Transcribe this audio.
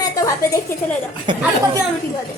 तो वहाँ पे देख के चले जाओ, आपको भी अंगूठी दे।